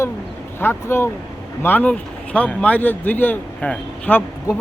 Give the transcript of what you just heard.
ছাত্র মানুষ সব মাইরে ধুয়ে সব।